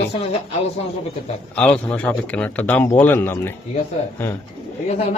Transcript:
আলোচনা সাপেক্ষে থাক। আলোচনা সাপেক্ষে না, একটা দাম বলেন না আপনি। ঠিক আছে। হ্যাঁ। ঠিক আছে।